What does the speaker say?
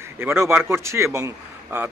এবারেও বার করছি এবং।